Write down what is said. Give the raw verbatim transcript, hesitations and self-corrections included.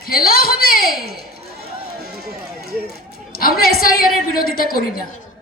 খেলা হবে। আমরা এসআইআর এর বিরোধিতা করি না।